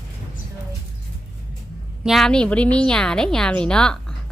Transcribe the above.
โดย ยามนี่บ่ได้มีหญ้าเด้ยามนี่เนาะ.